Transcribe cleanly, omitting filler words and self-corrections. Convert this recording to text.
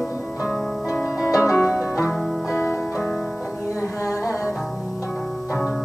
And you have me.